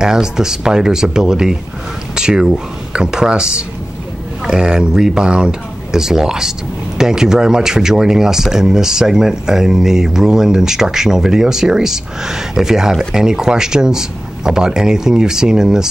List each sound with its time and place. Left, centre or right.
0.0 s speech: centre